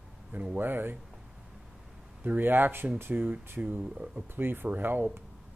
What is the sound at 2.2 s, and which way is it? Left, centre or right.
Speech, right.